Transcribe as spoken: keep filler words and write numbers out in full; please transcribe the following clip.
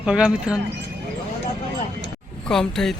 बघा मित्रांनो, कामठा येथे.